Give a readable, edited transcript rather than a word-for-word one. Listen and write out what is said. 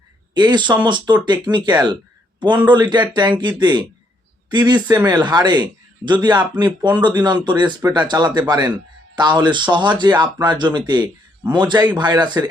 এই সমস্ত technical 15 litre ট্যাঙ্কিতে 30 ml হারে যদি আপনি 15 দিন অন্তর স্প্রেটা চালাতে পারেন, তাহলে সহজে আপনার জমিতে মোজাইক ভাইরাসের।